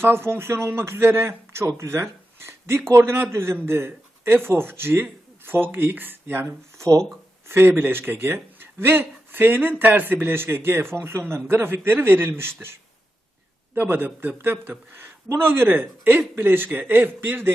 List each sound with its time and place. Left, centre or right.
0.0 s a man's voice: right
6.7 s a sound: right
7.4 s speech: right
13.7 s speech: right